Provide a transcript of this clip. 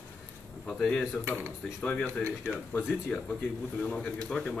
Patarėjas ir tarnas. Tai šitoj vietoj, reiškia, pozicija, kokia ji būtų vienokia ar kitokia, man.